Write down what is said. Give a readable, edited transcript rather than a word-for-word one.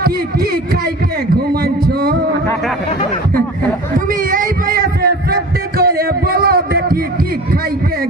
কি কি খাইতে ঘুমাইছ? তুমি এই বয়সে সত্যি করে বলো দেখি, কি খাইতে?